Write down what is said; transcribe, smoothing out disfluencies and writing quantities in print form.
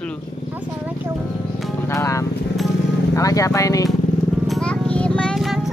Dulu. Assalamualaikum. Salam. Lagi apa ini? Lagi mainan.